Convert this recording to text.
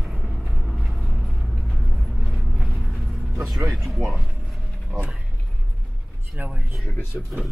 Là, celui-là, il est tout bon là. Voilà. Celui-là, ouais. Je vais baisser un peu.